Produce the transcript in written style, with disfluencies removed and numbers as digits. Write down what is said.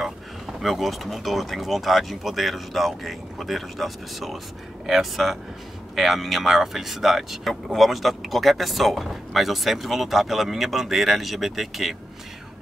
O meu gosto mudou, eu tenho vontade em poder ajudar alguém, poder ajudar as pessoas. Essa é a minha maior felicidade. Eu amo ajudar qualquer pessoa, mas eu sempre vou lutar pela minha bandeira LGBTQ.